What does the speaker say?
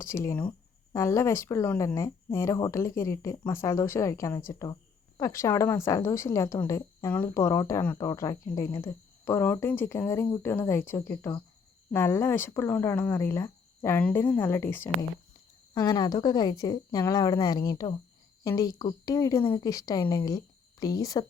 ചില്ലേനു. നല്ല വിശപ്പുള്ളതുകൊണ്ട് തന്നെ നേരെ ഹോട്ടലിൽ കയറിയിട്ട് മസാല ദോശ കഴിക്കാമെന്ന് വെച്ചിട്ടോ. പക്ഷെ അവിടെ മസാല ദോശ ഇല്ലാത്തതുകൊണ്ട് ഞങ്ങളൊരു പൊറോട്ടയാണ് കേട്ടോ ഓർഡർ ആക്കിയിട്ടുണ്ടായിരുന്നത്. പൊറോട്ടയും ചിക്കൻ കറിയും കൂട്ടി ഒന്ന് കഴിച്ചു നോക്കിട്ടോ. നല്ല വിശപ്പുള്ളതുകൊണ്ടാണോന്നറിയില്ല, രണ്ടിനും നല്ല ടേസ്റ്റ് ഉണ്ടായിരുന്നു. അങ്ങനെ അതൊക്കെ കഴിച്ച് ഞങ്ങൾ അവിടെ നിന്ന് ഇറങ്ങിട്ടോ. എന്റെ ഈ കുട്ടി വീഡിയോ നിങ്ങൾക്ക് ഇഷ്ടമായിട്ടുണ്ടെങ്കിൽ പ്ലീസ്.